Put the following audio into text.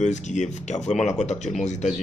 Qui a vraiment la cote actuellement aux États-Unis.